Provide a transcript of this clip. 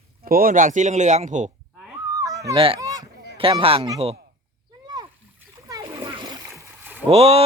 พู้น หว่างสีเหลืองๆ พู้น และแคมพังพู้น โอ้